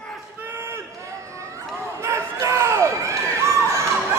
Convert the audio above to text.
Let's go!